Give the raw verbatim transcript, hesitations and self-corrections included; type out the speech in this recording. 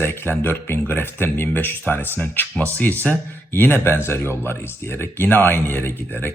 Ekilen dört bin greftin bin beş yüz tanesinin çıkması ise yine benzer yollar izleyerek, yine aynı yere giderek.